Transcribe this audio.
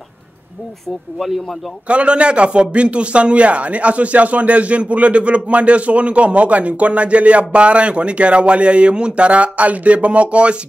B'u fo k'u waleɲuman dɔn. Kaladɔnniya k'a fɔ Bintu Sanuya ani Association des jeunes pour le développement des Sogonikɔ maaw ka nin kɔnɔnajɛlenya baara in kɔni kɛra waleya ye mun taara Alde Bamakɔ.